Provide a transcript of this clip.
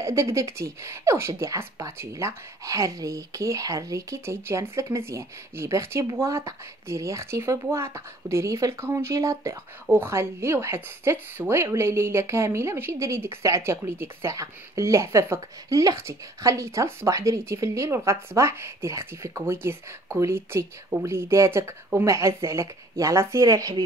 دقدقتي. ايوا شدي ع spatula حريكي حريكي تيتجانس لك مزيان. جيبي أختي بواطه، ديري أختي في بواطه وديريه في ال congélateur وخليه واحد 6 سوايع ولا ليلة كاملة، ماشي ديري ديك الساعة تاكلي ديك الساعة اللهففك، لا أختي خليتها للصباح، ديريتي في الليل والغد الصباح ديري أختي في كويس، كوليتي وليداتك وما عز عليك. يلا سيري الحبيب.